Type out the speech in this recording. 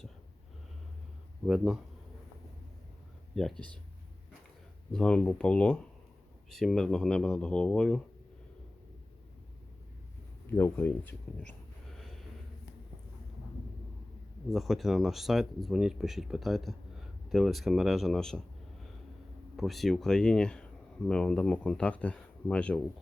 Видно якість. З вами був Павло. Всім мирного неба над головою. Для українців, звісно. Заходьте на наш сайт, дзвоніть, пишіть, питайте. Дилерська мережа наша по всій Україні. Ми вам дамо контакти майже у